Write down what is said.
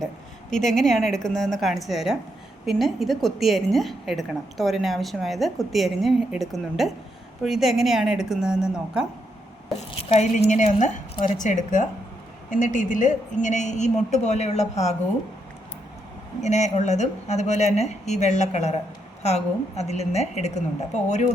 ഇതെങ്ങനെയാണ് എടുക്കുന്നതെന്ന് കാണിച്ചു തരാം. പിന്നെ ഇത് കൊത്തി അരിഞ്ഞ് എടുക്കണം. തോരനാവശ്യമായത് കൊത്തി അരിഞ്ഞ് എടുക്കുന്നുണ്ട്. അപ്പോൾ ഇതെങ്ങനെയാണ് എടുക്കുന്നതെന്ന് നോക്കാം. കയ്യിലിങ്ങനെ ഒന്ന് ഉരച്ചെടുക്കുക. എന്നിട്ട് ഇതിൽ ഇങ്ങനെ ഈ മൊട്ട് പോലെയുള്ള ഭാഗവും ഇങ്ങനെ ഉള്ളതും അതുപോലെ തന്നെ ഈ വെള്ള കളറ് ഭാഗവും അതിൽ നിന്ന് എടുക്കുന്നുണ്ട്. അപ്പോൾ ഓരോ